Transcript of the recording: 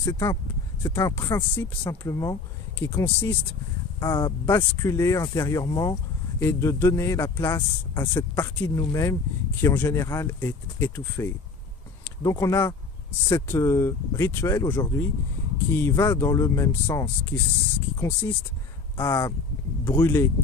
C'est un principe simplement qui consiste à basculer intérieurement et de donner la place à cette partie de nous-mêmes qui en général est étouffée. Donc on a cette rituel aujourd'hui qui va dans le même sens, qui consiste à brûler.